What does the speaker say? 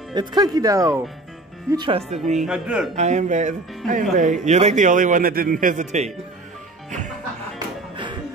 It's cookie dough. You trusted me. I did. I am very. You're like the only one that didn't hesitate.